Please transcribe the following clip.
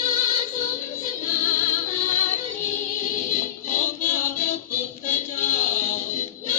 สมสง่าบารมี ของข้าพระพุทธเจ้า